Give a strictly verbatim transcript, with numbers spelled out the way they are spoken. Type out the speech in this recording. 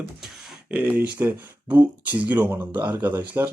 E, işte bu çizgi romanında arkadaşlar.